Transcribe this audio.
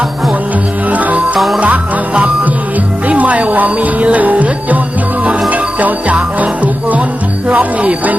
คน ต้องรักกับพี่ที่ไม่ว่ามีหรือจน เจ้าจากสุขล้นเพราะพี่เป็น